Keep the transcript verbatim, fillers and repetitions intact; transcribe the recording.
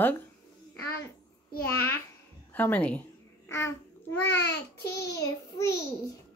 Um, yeah. How many? Um, one, two, three.